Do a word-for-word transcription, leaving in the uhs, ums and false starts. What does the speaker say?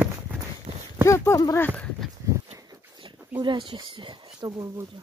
Чё там, брат? Гулять сейчас с тобой будем.